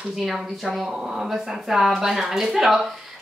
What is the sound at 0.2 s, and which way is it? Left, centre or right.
Speech, centre.